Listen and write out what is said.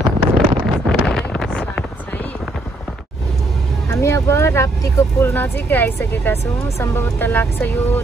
स्वागत छ है। हामी अब राप्तीको पुल नजिकै आइसकेका छौँ। सम्भवतः लाग्छ यो।